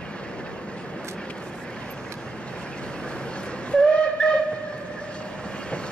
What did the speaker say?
(no speech)